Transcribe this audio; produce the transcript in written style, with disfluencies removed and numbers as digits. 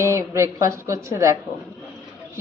Breakfast করছে দেখো।